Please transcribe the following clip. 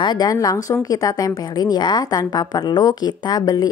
Dan langsung kita tempelin ya, tanpa perlu kita beli